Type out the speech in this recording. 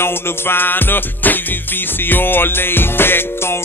On the vinyl, TV, VCR, laid back on.